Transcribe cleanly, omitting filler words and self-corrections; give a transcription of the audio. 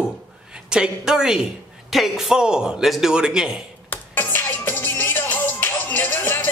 Take 3. Take 4. Let's do it again.